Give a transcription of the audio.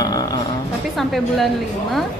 Tapi sampai bulan 5.